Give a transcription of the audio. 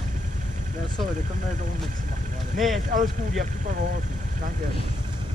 Ja, sorry, da können wir jetzt auch nichts machen gerade. Nee, ist alles gut, ihr habt super geholfen. Danke.